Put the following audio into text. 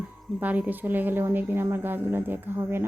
বাড়িতে চলে গেলে অনেকদিন আমার গাছগুলো দেখা হবে না।